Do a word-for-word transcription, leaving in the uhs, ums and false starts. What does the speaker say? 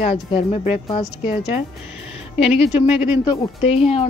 आज घर में ब्रेकफास्ट किया जाए, यानी कि जुम्मे के दिन तो उठते ही हैं और।